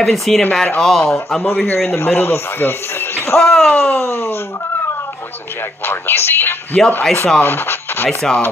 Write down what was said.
Haven't seen him at all. I'm over here in the middle of the... Oh! Poison Jaguar 9. You seen him? Yep, I saw him. I saw him.